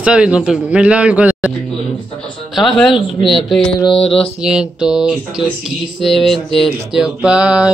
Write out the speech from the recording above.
Está bien, me largo. Jamás me pero lo siento, yo quise venderte.